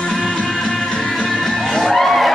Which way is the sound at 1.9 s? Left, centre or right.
Centre.